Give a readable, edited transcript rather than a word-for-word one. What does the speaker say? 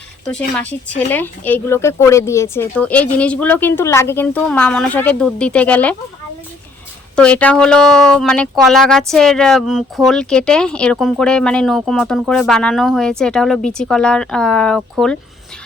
তো সেই মাসির ছেলে এইগুলোকে করে দিয়েছে। তো এই জিনিসগুলো কিন্তু লাগে কিন্তু মা মনসাকে দুধ দিতে গেলে। তো এটা হলো মানে কলা গাছের খোল কেটে এরকম করে মানে নৌকো মতন করে বানানো হয়েছে। এটা হলো বিচি কলার খোল।